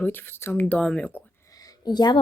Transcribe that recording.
Жити в цьому домику. Я вам.